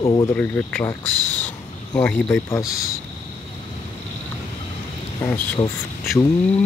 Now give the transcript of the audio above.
Over the railway tracks, Mahe bypass, as of June.